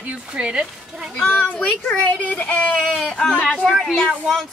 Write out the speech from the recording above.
You've created? We created a fort that won't.